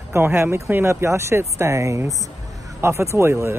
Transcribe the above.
Gonna have me clean up y'all shit stains off a toilet.